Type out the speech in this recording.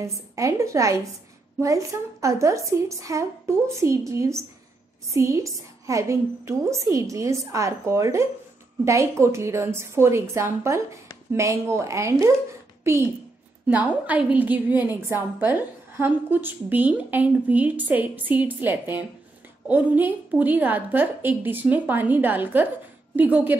And rice, while some other seeds have two seed leaves. Seeds having two seed leaves are called dicotyledons. For example, mango and pea. Now I will give you an example. हम कुछ been and wheat seeds लेते हैं और उन्हें पूरी रात भर एक डिश में पानी डालकर भिगो के।